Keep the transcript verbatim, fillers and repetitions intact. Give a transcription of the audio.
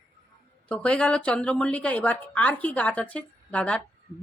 তো হয়ে গেল চন্দ্রমল্লিকা। এবার আর কি গাছ আছে দাদার?